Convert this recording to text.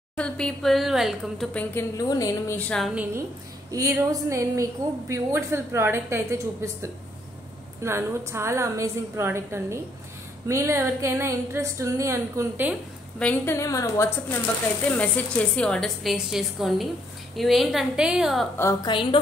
People, welcome to Pink and Blue. నేను మీ శ్రావణిని. ఈరోజు నేను మీకు బ్యూటిఫుల్ ప్రోడక్ట్ అయితే చూపిస్తున్నాను. చాలా అమేజింగ్ ప్రోడక్ట్ అండి. మీలో ఎవరికైనా ఇంట్రెస్ట్ ఉంది అనుకుంటే వెంటనే మన వాట్సాప్ నెంబర్కి అయితే మెసేజ్ చేసి ఆర్డర్స్ ప్లేస్ చేసుకోండి. ఇవేంటంటే కైండ్ ఆఫ్